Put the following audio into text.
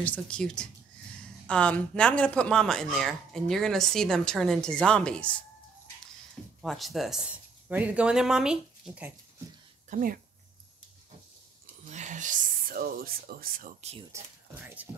They're so cute. Now I'm going to put Mama in there, and you're going to see them turn into zombies. Watch this. Ready to go in there, Mommy? Okay. Come here. They're so, so, so cute. All right.